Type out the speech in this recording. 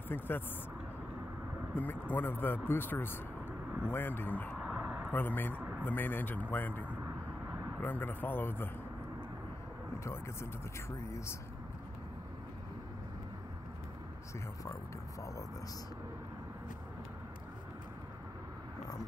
I think that's one of the boosters landing, or the main engine landing. But I'm going to follow until it gets into the trees. See how far we can follow this.